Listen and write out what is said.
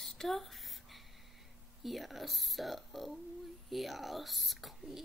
Stuff. Yeah, so, yes, queen.